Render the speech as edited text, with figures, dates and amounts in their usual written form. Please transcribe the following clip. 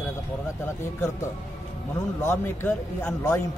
पोरगा त्याला ते करतं. म्हणून लॉ मेकर आणि लॉ.